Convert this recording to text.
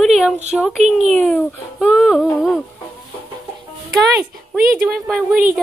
Woody, I'm choking you. Ooh. Guys, what are you doing with my Woody?